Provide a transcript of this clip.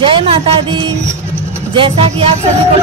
जय माता दी। जैसा कि आप सभी को।